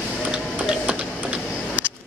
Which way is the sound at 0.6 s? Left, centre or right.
Right.